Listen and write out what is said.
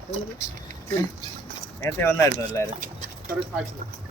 നേരത്തെ വന്നായിരുന്നു എല്ലാവരും.